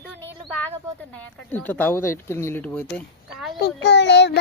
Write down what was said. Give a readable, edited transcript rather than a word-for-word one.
నీళ్ళు బాగా పోతున్నాయి అక్కడ. ఇట్లా తాగుతా, ఇటుకి నీళ్ళు ఇటు పోతే. కాదు.